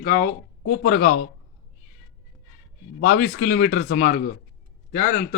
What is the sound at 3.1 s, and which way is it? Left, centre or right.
Speech, left.